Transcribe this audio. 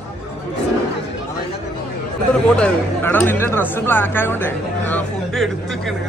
എടാ നിന്റെ dress black ആയതുകൊണ്ടേ food എടുത്തിക്കണ്.